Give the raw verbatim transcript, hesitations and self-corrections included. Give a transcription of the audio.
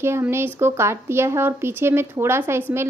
हमने इसको काट दिया है और पीछे में थोड़ा सा इसमें।